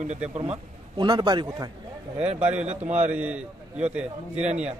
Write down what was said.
দেববর্মা। ওনার বাড়ি কোথায়? এর বাড়ি হলো তোমার ইয়েতে জিরানিয়া।